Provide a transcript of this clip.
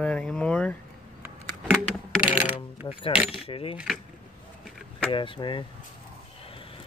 Anymore. That's kind of shitty, if you ask me.